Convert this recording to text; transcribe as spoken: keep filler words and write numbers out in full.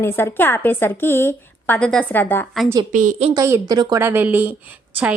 అనేసరికి ఆపేసరికి పద దశరథ అని చెప్పి ఇంకా ఇద్దరు కూడా వెళ్ళి చై.